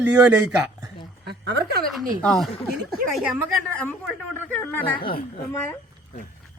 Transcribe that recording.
Leo Lyca. അവർക്കാണ് പിന്നെ. എനിക്ക് വയ്യ. അമ്മക്ക് രണ്ട് കൂട്ടർക്കെ ഉള്ളടാ സമ്മാനം.